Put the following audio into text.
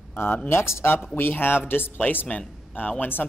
Next up, we have displacement. When